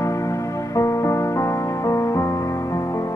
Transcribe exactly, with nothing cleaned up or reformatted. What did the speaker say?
(no speech)